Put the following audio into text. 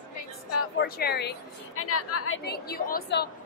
Thanks for sharing. And I think you also